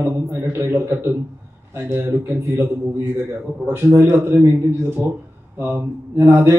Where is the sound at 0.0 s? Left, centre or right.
Right.